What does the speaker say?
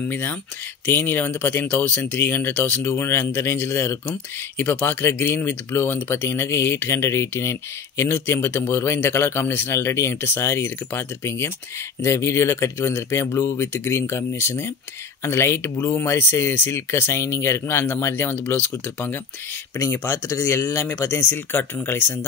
கம்மி தான். தேனியில் வந்து பார்த்தீங்கன்னா 1300, 1200 அந்த ரேஞ்சில் தான் இருக்கும். இப்போ பார்க்குற green with blue வந்து பார்த்தீங்கன்னாக்கா 889, 889 ரூபாய். இந்த colour combination already என்கிட்ட சாரி இருக்குது, பார்த்துருப்பீங்க. இந்த வீடியோவில் கட்டிட்டு வந்திருப்பேன். Blue with green combination, அந்த லைட் ப்ளூ மாதிரி சில்காக சைனிங்காக இருக்கும்ல, அந்த மாதிரி தான் வந்து ப்ளவுஸ் கொடுத்துருப்பாங்க. இப்போ நீங்கள் பார்த்துட்டு இருக்கிறது எல்லாமே பார்த்தீங்கன்னா silk cotton collection தான்.